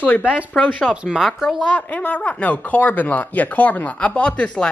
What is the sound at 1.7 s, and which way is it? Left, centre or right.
Speech, left.